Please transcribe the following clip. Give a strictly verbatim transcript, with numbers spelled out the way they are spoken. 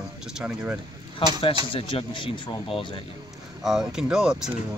Just trying to get ready. How fast is that jug machine throwing balls at you? Uh, it can go up to